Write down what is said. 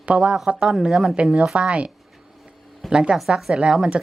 เพราะว่าคอตตอนเนื้อมันเป็นเนื้อฝ้าย หลังจากซักเสร็จแล้วมันจะ